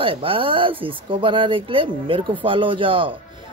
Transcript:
बस इसको बनाने के लिए मेरे को फॉलो हो जाओ।